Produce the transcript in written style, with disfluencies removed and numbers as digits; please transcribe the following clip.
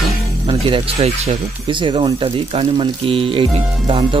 మనకి ఇది ఎక్స్ట్రా ఇచ్చారు. పీస్ ఏదో ఉంటుంది కానీ మనకి 8 దాంతో.